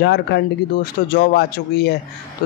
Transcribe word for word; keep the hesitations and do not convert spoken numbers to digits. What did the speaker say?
झारखंड की दोस्तों जॉब आ चुकी है। तो।